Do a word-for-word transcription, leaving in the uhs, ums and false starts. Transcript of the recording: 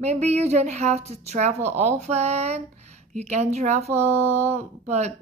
Maybe you don't have to travel often. You can travel, but